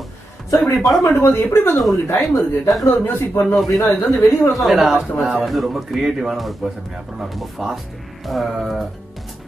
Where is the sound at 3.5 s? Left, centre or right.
Centre.